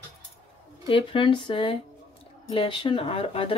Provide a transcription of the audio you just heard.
ये फ्रेंड्स लहसुन और अदरक।